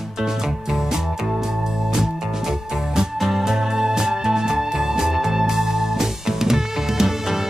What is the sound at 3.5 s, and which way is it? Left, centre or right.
Music, centre.